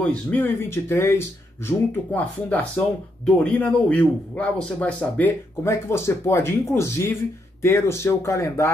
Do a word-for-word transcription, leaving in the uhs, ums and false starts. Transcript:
dois mil e vinte e três, junto com a Fundação Dorina Nowill. Lá você vai saber como é que você pode, inclusive, ter o seu calendário.